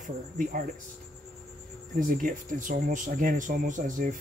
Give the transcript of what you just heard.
The artist. It is a gift. It's almost, again, it's almost as if